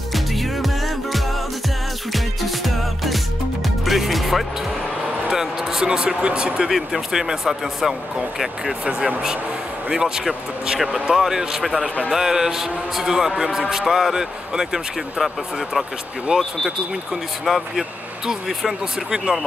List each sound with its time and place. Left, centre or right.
0.1 s music: centre
5.3 s speech: centre
6.7 s speech: centre